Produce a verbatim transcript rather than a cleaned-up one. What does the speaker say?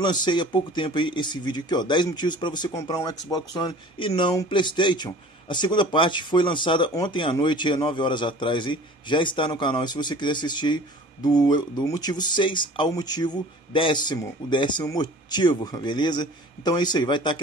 Lancei há pouco tempo aí esse vídeo aqui, ó, dez motivos para você comprar um Xbox One e não um PlayStation. A segunda parte foi lançada ontem à noite, nove horas atrás, aí, já está no canal. E se você quiser assistir do, do motivo seis ao motivo décimo, o décimo motivo, beleza? Então é isso aí, vai estar aqui.